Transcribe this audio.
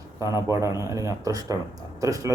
കാണാപ്പാടാണ്, അല്ലെങ്കിൽ അത്ര ഇഷ്ടമാണ്. അത്ര ഇഷ്ടമുള്ള.